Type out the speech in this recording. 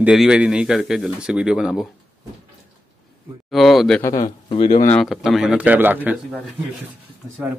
देरी वेरी नहीं करके जल्दी से वीडियो बनाबो। तो देखा था वीडियो बनावे कितना मेहनत करे लागथे।